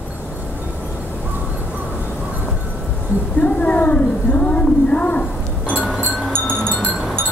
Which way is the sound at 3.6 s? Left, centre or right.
Left.